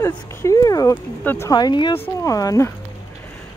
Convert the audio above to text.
It's cute. The tiniest one.